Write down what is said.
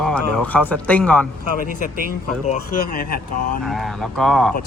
ก็เดี๋ยวเข้า setting ก่อน เข้าไปที่ setting ของตัวเครื่อง iPad ก่อน แล้วก็ กด